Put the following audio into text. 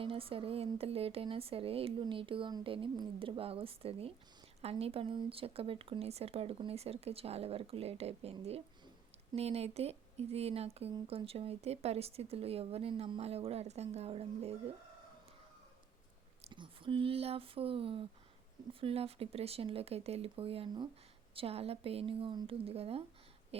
అయినా సరే, ఎంత లేట్ అయినా సరే ఇల్లు నీట్గా ఉంటేనే నిద్ర బాగా వస్తుంది. అన్ని పనులు చక్కబెట్టుకునేసరికి, పడుకునేసరికి చాలా వరకు లేట్ అయిపోయింది. నేనైతే ఇది నాకు ఇంకొంచెం అయితే పరిస్థితులు ఎవరిని నమ్మాలో కూడా అర్థం కావడం లేదు. ఫుల్ ఆఫ్ డిప్రెషన్లోకి అయితే వెళ్ళిపోయాను. చాలా పెయిన్గా ఉంటుంది కదా.